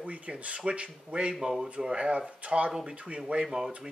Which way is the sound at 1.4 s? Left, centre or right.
Right.